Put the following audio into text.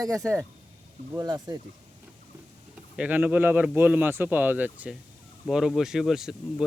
গেছে, বোল আছে এটি। এখানে বলে আবার বোল মাছও পাওয়া যাচ্ছে, বড় বসি।